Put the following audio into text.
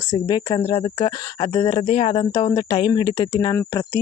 ಸಿಗ್ಬೇಕಂದ್ರೆ ಅದಕ್ಕೆ ಅದರದ್ದೇ ಆದಂಥ ಒಂದು ಟೈಮ್ ಹಿಡಿತೈತಿ. ನಾನು ಪ್ರತಿ.